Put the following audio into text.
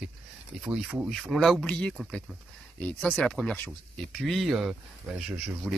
On l'a oublié complètement. Et ça, c'est la première chose. Et puis, je voulais